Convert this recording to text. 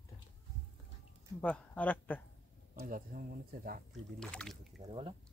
বাহ, আর একটা। আমার যত সময় মনে হচ্ছে রাত্রে দিলে হলে হতে পারে, বলো।